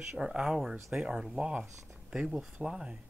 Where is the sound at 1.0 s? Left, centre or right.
Centre.